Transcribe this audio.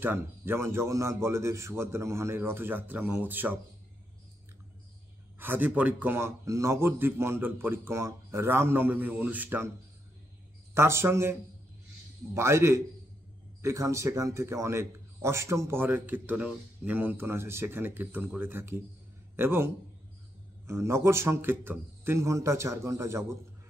যেমন জগন্নাথ, বলদেব, সুভদ্রা মহানের রথযাত্রা মহোৎসব, হাতি পরিক্রমা, নবদ্বীপ মণ্ডল পরিক্রমা, রামনবমী অনুষ্ঠান, তার সঙ্গে বাইরে এখান সেখান থেকে অনেক অষ্টম প্রহরের কীর্তনেও নিমন্ত্রণ আসে, সেখানে কীর্তন করে থাকি। এবং নগর সংকীর্তন 3 ঘন্টা 4 ঘন্টা যাবৎ।